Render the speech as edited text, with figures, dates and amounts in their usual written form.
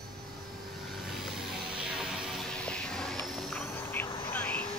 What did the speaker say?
Kunstflug 2.